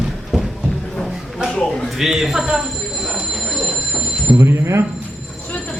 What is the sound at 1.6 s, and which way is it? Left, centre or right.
Speech, centre.